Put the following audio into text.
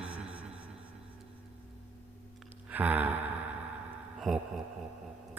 5 6